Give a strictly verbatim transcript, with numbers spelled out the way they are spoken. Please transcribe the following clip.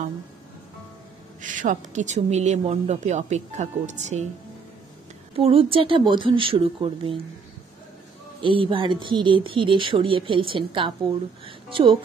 সবকিছু মিলে মণ্ডপে অপেক্ষা করছে। পুরুত বোধন শুরু করবেন। এইবার ধীরে ধীরে সরিয়ে ফেলছেন কাপড়, চোখ।